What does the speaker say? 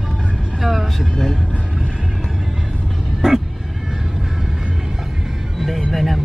Oo. Seatbelt. Iba-iba na.